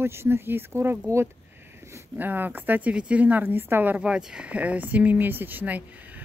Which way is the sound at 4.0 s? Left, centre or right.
Centre.